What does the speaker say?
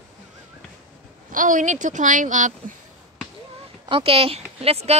Oh, we need to climb up. Okay, let's go.